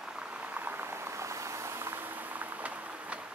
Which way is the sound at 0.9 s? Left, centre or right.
Right.